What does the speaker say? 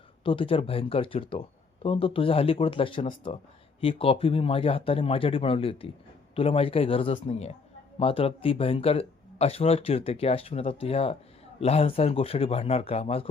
तो तिच्यावर भयंकर चिडतो. तो म्हणतो, तुझ्या हल्ली कुठंच लक्ष नसतं. ही कॉफी मी माझ्या हाताने माझ्यासाठी बनवली होती, तुला माझी काही गरजच नाही आहे. मात्र ती भयंकर अश्विनच चिडते की अश्विन, आता तुझ्या लहान सहान गोष्टीसाठी भांडणार का? माझं खूप.